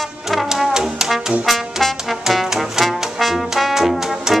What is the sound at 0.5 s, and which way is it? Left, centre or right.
Brass instrument, centre.